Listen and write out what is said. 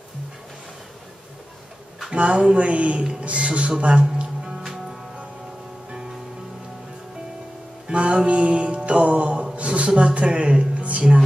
마음의 수수밭. 마음이 또 수수밭을 지난다.